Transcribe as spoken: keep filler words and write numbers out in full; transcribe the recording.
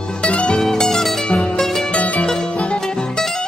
(no speech)